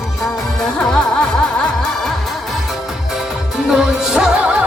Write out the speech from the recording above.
놓쳐.